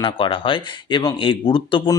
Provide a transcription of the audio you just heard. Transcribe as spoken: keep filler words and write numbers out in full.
করা হয় এবং এই গুরুত্বপূর্ণ।